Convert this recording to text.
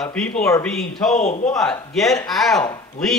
People are being told what? Get out.